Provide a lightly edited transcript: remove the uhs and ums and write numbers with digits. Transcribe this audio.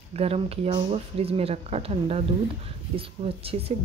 गरम किया हुआ फ्रिज में रखा ठंडा दूध, इसको अच्छे से।